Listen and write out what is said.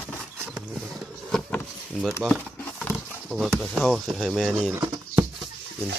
กินเบิดบ่ บ่เบิดก็เซา สิให้แม่นี่กิน